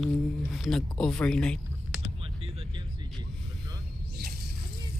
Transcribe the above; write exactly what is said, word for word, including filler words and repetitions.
Nag-overnight.